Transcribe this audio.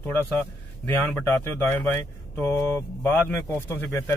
थोड़ा सा ध्यान बटाते हो दाएं बाएं, तो बाद में कोफ्तों से बेहतर।